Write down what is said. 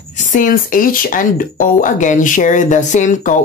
Since H and O again share the same